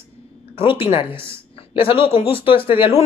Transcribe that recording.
rutinarias. Les saludo con gusto este día lunes.